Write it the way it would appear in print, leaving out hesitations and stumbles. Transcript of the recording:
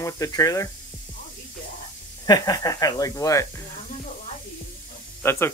With the trailer? Oh, you bet. Like what? Yeah, I'm not gonna lie to you. That's okay.